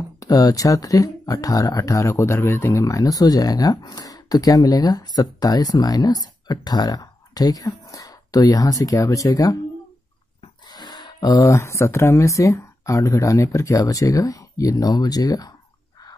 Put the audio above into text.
6 3 18, 18 को उधर भेज देंगे, माइनस हो जाएगा, तो क्या मिलेगा 27 माइनस 18, ठीक है। तो यहाँ से क्या बचेगा, 17 में से 8 घटाने पर क्या बचेगा, ये 9 बचेगा।